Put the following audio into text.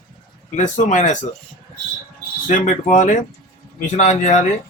Plus minus same పెట్టుకోవాలి. Machine on చేయాలి.